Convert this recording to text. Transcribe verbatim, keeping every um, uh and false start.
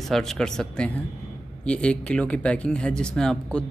Search कर सकते हैं। ये एक किलो की पैकिंग है जिसमें आपको।